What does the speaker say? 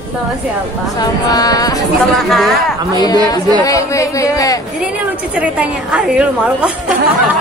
Sama siapa? Sama Sama Ibe. Jadi ini lucu ceritanya. Ah, lu malu.